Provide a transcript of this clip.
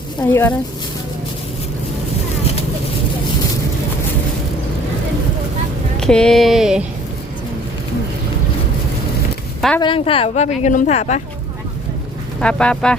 อายุอะไร โอเค ป้าไปนั่งถ่าป้าไปกินขนมถ่าป้า ป้าป้าป้า